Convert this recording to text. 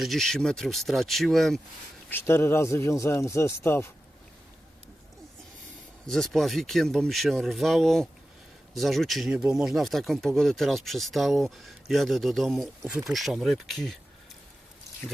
40 metrów straciłem. 4 razy wiązałem zestaw ze spławikiem, bo mi się rwało. Zarzucić nie było można w taką pogodę, teraz przestało. Jadę do domu, wypuszczam rybki.